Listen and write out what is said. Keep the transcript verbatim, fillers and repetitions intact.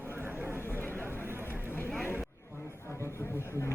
Państwa bardzo prosimy.